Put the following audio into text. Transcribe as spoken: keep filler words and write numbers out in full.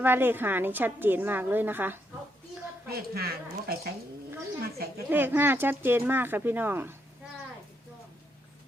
ว่าเลขหานี่ชัดเจนมากเลยนะคะ เลขห้าว่าไปใส่ มาใส่จะ เลขห้าชัดเจนมากค่ะพี่น้อง